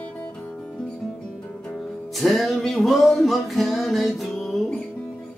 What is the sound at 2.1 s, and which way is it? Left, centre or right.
Music, centre.